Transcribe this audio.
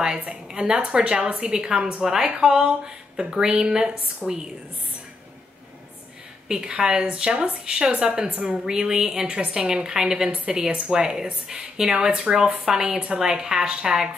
And that's where jealousy becomes what I call the green squeeze. Because jealousy shows up in some really interesting and kind of insidious ways. You know, it's real funny to like hashtag